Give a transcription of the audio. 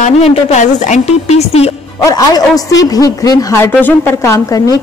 Adani enterprises, NTPC और IOC भी green hydrogen पर काम करने।